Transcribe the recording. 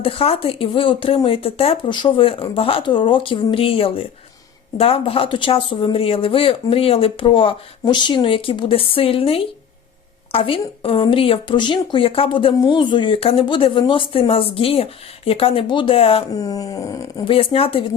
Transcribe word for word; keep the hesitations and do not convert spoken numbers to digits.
Надихати, і ви отримаєте те, про що ви багато років мріяли. Да? Багато часу ви мріяли. Ви мріяли про мужчину, який буде сильний, а він е, мріяв про жінку, яка буде музою, яка не буде виносити мозги, яка не буде м, виясняти відносини.